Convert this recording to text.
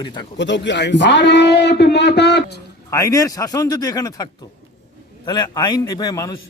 কোথাও কি আইন ভারত মাতা। আইনের শাসন যদি এখানে থাকতো, তাহলে আইন এভাবে মানুষ।